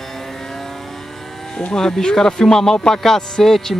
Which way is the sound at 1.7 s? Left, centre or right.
Centre.